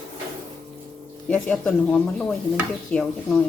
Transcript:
เดี๋ยวสิเอาต้นหอมมาโรยให้มันเขียวๆจักหน่อย